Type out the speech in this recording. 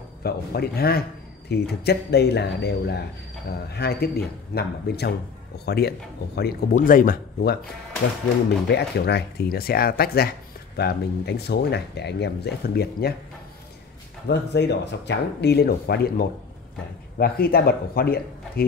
và ổ khóa điện 2. Thì thực chất đây là đều là hai tiếp điểm nằm ở bên trong ổ khóa điện. Ổ khóa điện có 4 dây mà, đúng không ạ? Vâng, nhưng mình vẽ kiểu này thì nó sẽ tách ra và mình đánh số này để anh em dễ phân biệt nhé. Vâng, dây đỏ sọc trắng đi lên ổ khóa điện 1. Đấy. Và khi ta bật ổ khóa điện thì